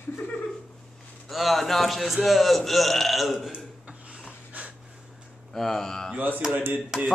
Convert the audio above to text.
Nauseous. You want to see what I did?